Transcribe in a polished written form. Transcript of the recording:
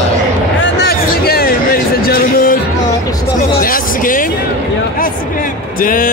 And that's the game, ladies and gentlemen. That's the game? Yeah, that's the game. Damn.